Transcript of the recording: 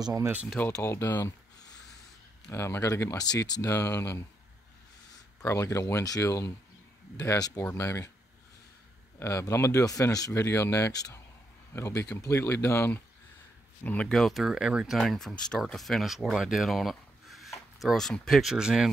On this until it's all done. I got to get my seats done and probably get a windshield and dashboard maybe. But I'm going to do a finished video next. It'll be completely done. I'm going to go through everything from start to finish, what I did on it. Throw some pictures in.